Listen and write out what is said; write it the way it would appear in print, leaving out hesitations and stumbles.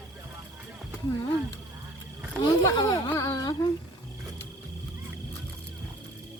อืม มันอร่อยมากเลยนะ